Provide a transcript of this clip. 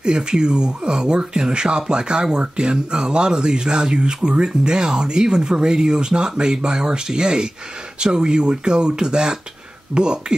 If you worked in a shop like I worked in, a lot of these values were written down, even for radios not made by RCA. So you would go to that book.